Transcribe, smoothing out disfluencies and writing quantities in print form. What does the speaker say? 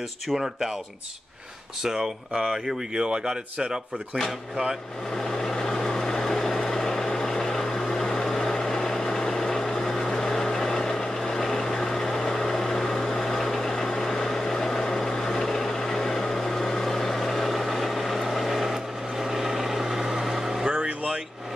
Is 200 thousandths. So here we go. I got it set up for the cleanup cut. Very light.